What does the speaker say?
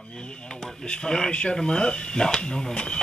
Music, that'll work just fine. You want me to shut them up? No, no, no, no.